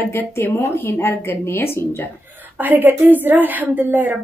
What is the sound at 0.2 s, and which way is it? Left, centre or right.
Speech, left.